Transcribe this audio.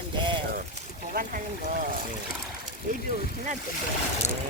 근데 보관하는 거 예비 해놨던데.